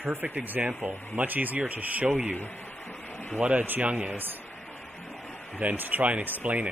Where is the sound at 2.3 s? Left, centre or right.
Left.